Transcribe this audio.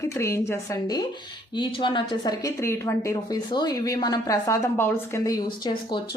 3 inches అండి. Each one వచ్చేసరికి 320 rupees. ఇవి మనం ప్రసాదం బౌల్స్ కింద యూస్ చేసుకోవచ్చు.